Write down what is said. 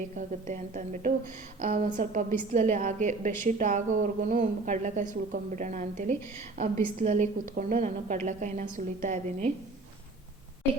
ಬೇಕಾಗುತ್ತೆ ಅಂತ ಅಂದ್ಬಿಟ್ಟು ಒಂದು ಸ್ವಲ್ಪ ಬಿಸಿಲಲ್ಲಿ ಹಾಗೆ ಬೆಡ್ಶೀಟ್ ಆಗೋವರೆಗೂ ಕಡಲೆಕಾಯಿ ಸುಲ್ಕೊಂಬಿಡೋಣ ಅಂತೇಳಿ ಬಿಸಿಲಲ್ಲಿ ಕೂತ್ಕೊಂಡು ನಾನು ಕಡಲೆಕಾಯಿನ ಸುಲಿತಾ ಇದ್ದೀನಿ.